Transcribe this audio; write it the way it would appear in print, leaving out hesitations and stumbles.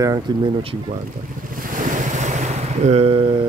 Anche in meno 50.